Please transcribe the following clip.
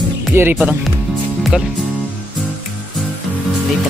ये रही पतंग, कल।